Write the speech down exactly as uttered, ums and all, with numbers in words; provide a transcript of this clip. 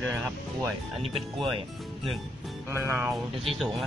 ด้วยนะครับกล้วย อันนี้เป็นกล้วยหนึ่งมะนาวเป็นสีสูง